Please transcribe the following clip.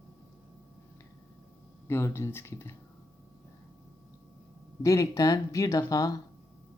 Gördüğünüz gibi. Delikten bir defa.